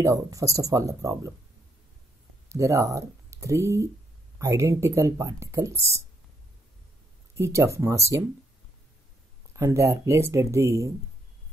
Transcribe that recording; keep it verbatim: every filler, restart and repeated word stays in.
Out first of all the problem. There are three identical particles, each of mass m, and they are placed at the